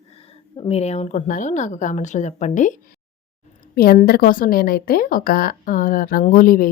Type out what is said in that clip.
మీరేమనుకుంటున్నారో నాకు కామెంట్స్లో చెప్పండి. మీ అందరి కోసం నేనైతే ఒక రంగోలీ.